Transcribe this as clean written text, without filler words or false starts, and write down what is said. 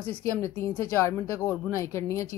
इसकी हमने 3 से 4 मिनट तक और भुनाई करनी है।